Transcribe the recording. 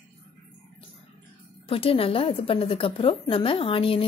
போட்டு நல்லா இது பண்ணதுக்கப்புறம் நம்ம ஆனியனும்.